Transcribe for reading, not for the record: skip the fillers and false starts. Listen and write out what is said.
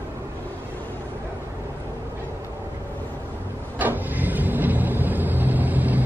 (no speech)